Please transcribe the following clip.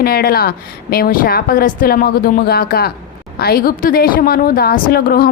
ఎడల మేము శాపగ్రస్తులమగుదుముగాక. ఐగుప్తు దేశమను దాసుల గృహం.